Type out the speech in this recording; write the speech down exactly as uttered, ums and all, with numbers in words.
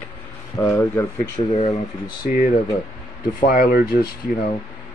Uh, I got a picture there, I don't know if you can see it, of a defiler just, you know,